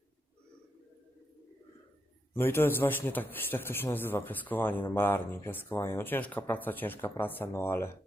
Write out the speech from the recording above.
No i to jest właśnie tak, tak to się nazywa, piaskowanie na malarni, piaskowanie. No ciężka praca, ciężka praca, no ale.